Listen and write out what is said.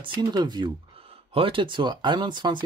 Magazin Review. Heute zur 21.